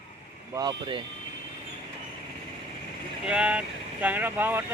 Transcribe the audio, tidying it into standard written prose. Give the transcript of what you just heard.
बापरे. त्या चांगला भाव आता.